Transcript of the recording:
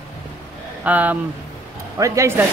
Alright guys, that's